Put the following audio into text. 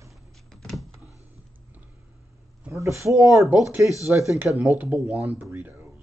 Number to 4. Both cases, I think, had multiple Juan Britos.